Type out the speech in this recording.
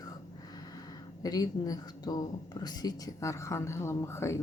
Рідних, то просіть Архангела Михаїла.